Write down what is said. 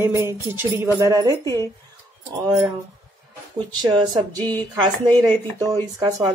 में खिचड़ी वगैरह रहती है और कुछ सब्जी खास नहीं रहती तो इसका स्वाद।